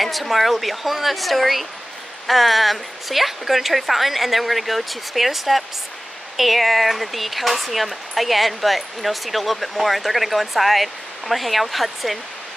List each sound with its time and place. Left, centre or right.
0.0 s speech: centre